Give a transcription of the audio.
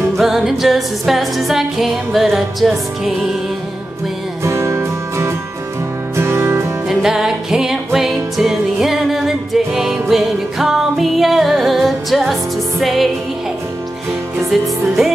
Running just as fast as I can, but I just can't win. And I can't wait till the end of the day when you call me up just to say hey. 'Cause it's the